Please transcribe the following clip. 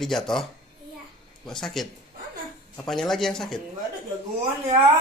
Jatuh? Iya. Mas sakit? Mana? Apanya lagi yang sakit? Enggak ada jagoan ya.